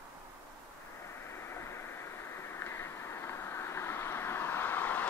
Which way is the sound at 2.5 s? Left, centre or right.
Left.